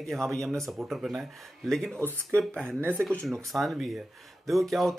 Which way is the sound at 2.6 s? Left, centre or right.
Right.